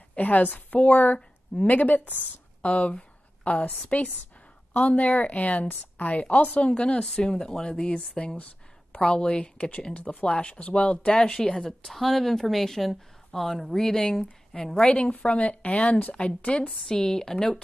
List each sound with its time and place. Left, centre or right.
0.1 s a woman's voice: left; by 11.9 s centre
11.9 s speech: centre; by 16.7 s left
16.7 s speech: centre